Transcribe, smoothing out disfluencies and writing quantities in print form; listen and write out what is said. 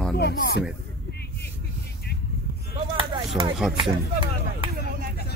Smith. So Hudson.